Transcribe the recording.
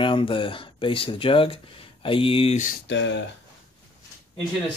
Around the base of the jug, I used inch and a